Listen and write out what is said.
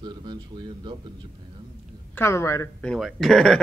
that eventually end up in Japan. Kamen Rider, anyway.